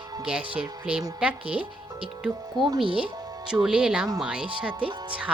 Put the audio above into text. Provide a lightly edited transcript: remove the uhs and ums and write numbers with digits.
গ্যাসের ফ্লেমটাকে একটু কমিয়ে চলে এলাম মায়ের সাথে।